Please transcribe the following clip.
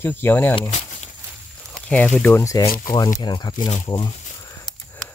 เขียวๆ แนวนี้ แค่เพิ่นโดนแสงก่อนแค่นั้นครับพี่น้องผม